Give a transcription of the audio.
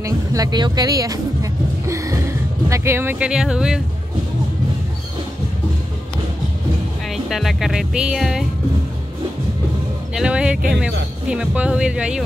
La que yo quería. La que yo me quería subir. Ahí está la carretilla, ¿ves? Ya le voy a decir que si me puedo subir yo ahí.